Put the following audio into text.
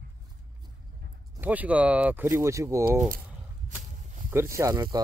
도시가 그리워지고 그렇지 않을까.